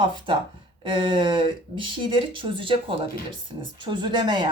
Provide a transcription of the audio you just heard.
Hafta bir şeyleri çözecek olabilirsiniz. Çözülemeyen.